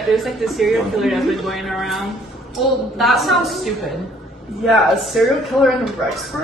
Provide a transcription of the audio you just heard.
There's like the serial killer that's been going around. Well, that sounds stupid. Yeah, a serial killer in Rexford?